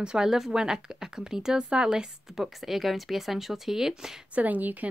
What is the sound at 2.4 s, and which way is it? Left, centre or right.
A woman's voice, centre.